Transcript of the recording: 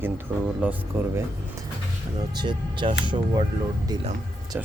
কিন্তু লস করবে। হচ্ছে 400 ওয়াট লোড দিলাম।